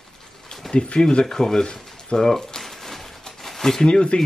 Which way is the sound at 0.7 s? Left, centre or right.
Left.